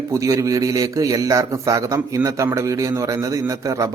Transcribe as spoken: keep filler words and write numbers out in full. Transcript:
പുതിയൊരു വീഡിയോയിലേക്ക് എല്ലാവർക്കും സ്വാഗതം. ഇന്നത്തെ നമ്മുടെ വീഡിയോ എന്ന് പറയുന്നത് ഇന്നത്തെ റബ്ബർ.